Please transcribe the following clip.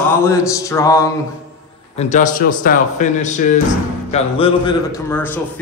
Solid, strong, industrial style finishes. Got a little bit of a commercial